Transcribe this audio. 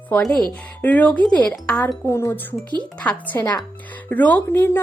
ফলে রোগীদের আর কোনো ঝুঁকি থাকছে না। রোগ নির্ণয়।